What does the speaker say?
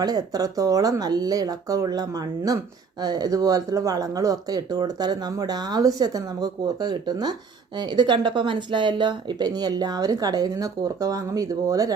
എത്രത്തോളം നല്ല ഇളക്കമുള്ള മണ്ണും ഇതുപോലത്തുള്ള വളങ്ങളും ഒക്കെ ഇട്ട് കൊടുത്താൽ നമ്മുടെ ആവശ്യത്തിന് നമുക്ക് കൂർക്ക കിട്ടുന്ന ഇത് കണ്ടപ്പോൾ മനസ്സിലായല്ലോ. ഇപ്പം ഇനി എല്ലാവരും കടയിൽ നിന്ന് കൂർക്ക വാങ്ങുമ്പോൾ ഇതുപോലെ.